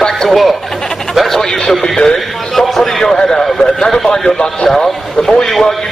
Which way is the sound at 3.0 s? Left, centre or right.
Left.